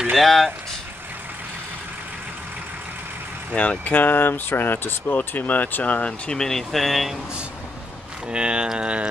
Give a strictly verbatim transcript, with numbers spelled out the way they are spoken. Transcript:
That. Down it comes. Try not to spill too much on too many things. And